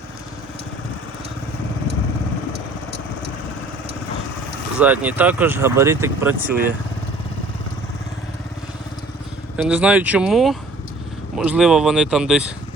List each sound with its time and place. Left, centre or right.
2.5 s vehicle: right
4.8 s speech: centre
9.6 s speech: centre